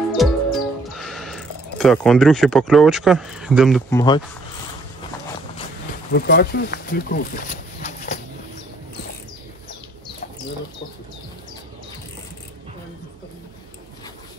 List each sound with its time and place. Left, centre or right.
0.2 s music: centre
3.9 s speech: centre
6.1 s speech: left